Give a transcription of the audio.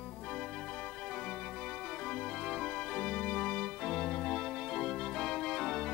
(no speech)